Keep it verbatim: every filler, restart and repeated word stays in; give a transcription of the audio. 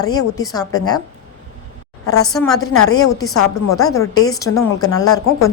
நிறைய ஊற்றி சாப்பிடுங்க. ரசம் மாதிரி நிறைய ஊற்றி சாப்பிடும்போது தான் இதோட டேஸ்ட் வந்து உங்களுக்கு நல்லாயிருக்கும். கொஞ்சம்.